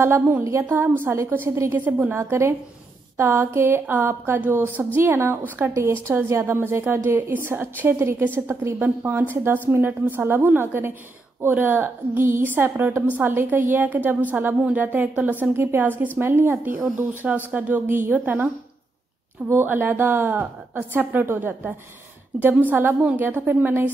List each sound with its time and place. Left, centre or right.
0.0 s a woman's voice: right
0.7 s a woman's voice: right
2.1 s a woman's voice: right
8.7 s a woman's voice: right
15.5 s a woman's voice: right
19.5 s a woman's voice: right